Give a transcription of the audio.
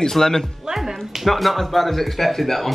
It's lemon. Lemon? Not as bad as expected, that one.